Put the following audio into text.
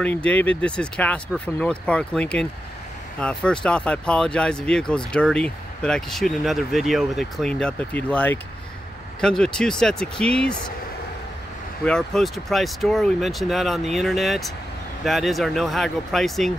Morning, David. This is Casper from NorthPark Lincoln. First off, I apologize, the vehicle's dirty, but I can shoot another video with it cleaned up if you'd like. Comes with two sets of keys. We are a poster price store. We mentioned that on the internet. That is our no haggle pricing.